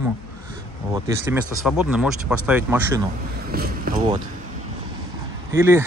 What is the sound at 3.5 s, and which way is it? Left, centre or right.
Speech, right.